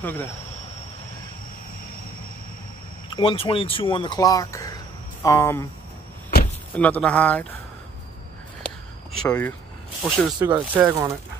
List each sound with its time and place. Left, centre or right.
0.0 s speech: centre
3.2 s speech: centre
6.7 s speech: centre
9.2 s speech: centre